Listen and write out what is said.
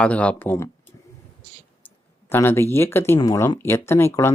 பாதுகாப்போம். தனது இயக்கத்தின் மூலம் எத்தனை.